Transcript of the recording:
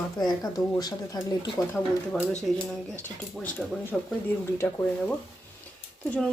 তো একা, তো ওর সাথে থাকলে একটু কথা বলতে পারবে, সেই জন্য আমি গ্যাসটা একটু পরিষ্কার করে সব করে দিয়ে রুটিটা করে নেবো। তো চলুন।